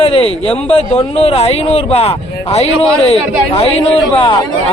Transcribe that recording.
80, 90, 500 ரூபாய், 500, 500 ரூபாய்.